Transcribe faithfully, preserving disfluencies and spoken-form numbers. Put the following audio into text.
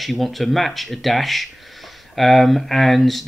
You want to match a dash, um, and